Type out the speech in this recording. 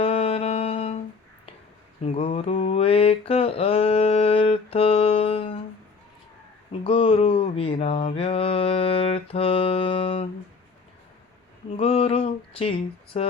गुरु एक अर्थ, गुरु विना व्यर्थ. गुरुचीच.